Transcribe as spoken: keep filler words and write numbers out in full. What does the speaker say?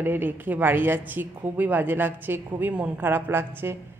রেখে বাড়ি যাচ্ছি, খুবই বাজে লাগছে, খুবই মন খারাপ লাগছে।